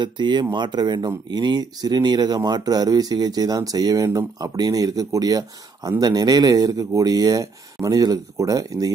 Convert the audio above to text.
மாற்ற வேண்டும், இனி சிறுநீரக மாற்று அறுவை சிகிச்சை தான் செய்ய வேண்டும் அப்படின்னு இருக்கக்கூடிய அந்த நிலையில இருக்கக்கூடிய மனிதர்களுக்கு கூட இந்த.